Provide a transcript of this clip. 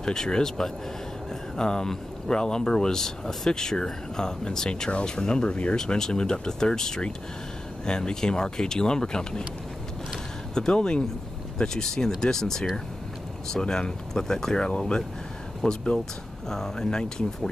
Picture is, but Rowell Lumber was a fixture in St. Charles for a number of years, eventually moved up to 3rd Street and became RKG Lumber Company. The building that you see in the distance here, slow down, let that clear out a little bit, was built in 1940.